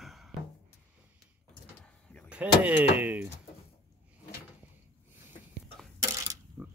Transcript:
Poo.